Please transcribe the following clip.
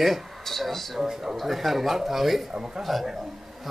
Tú sabes lo importante. Harvard, ah oui.